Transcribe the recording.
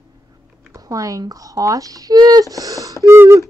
Playing cautious.